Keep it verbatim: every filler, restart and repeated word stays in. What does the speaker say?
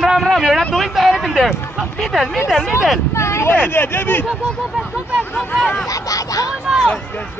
Ram, Ram, you're not doing anything there. Middle, middle, middle, middle. David! Go, go, go back, go back, go back. Go now. Guys, guys,